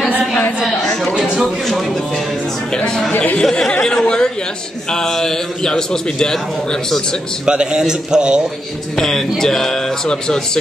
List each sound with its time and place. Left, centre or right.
1.2 s a sound: centre
2.7 s a man's voice: centre
3.1 s chatter: left
3.4 s a man's voice: centre
4.0 s a sound: centre
4.9 s a man's voice: centre
7.4 s a man's voice: centre
8.9 s a man's voice: centre